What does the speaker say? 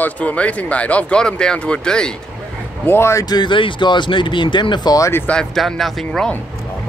To a meeting, mate. I've got them down to a deed. Why do these guys need to be indemnified if they've done nothing wrong?